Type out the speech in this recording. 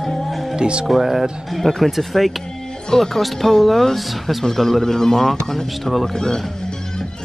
D Squared. Welcome into fake Lacoste polos. This one's got a little bit of a mark on it. Just have a look at the